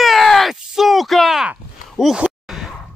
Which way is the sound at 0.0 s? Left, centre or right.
Centre.